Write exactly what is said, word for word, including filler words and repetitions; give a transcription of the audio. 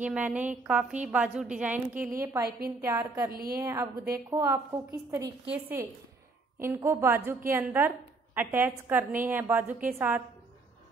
ये मैंने काफ़ी बाजू डिज़ाइन के लिए पाइपिंग तैयार कर लिए हैं। अब देखो आपको किस तरीके से इनको बाजू के अंदर अटैच करने हैं, बाजू के साथ।